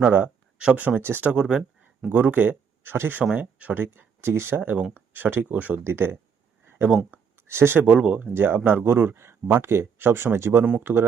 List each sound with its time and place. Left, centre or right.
0.6 s speech: centre
1.3 s speech: centre
2.0 s speech: right
3.9 s speech: right
5.8 s speech: right
6.7 s a sound: right
7.9 s speech: centre
8.3 s speech: right
10.7 s speech: right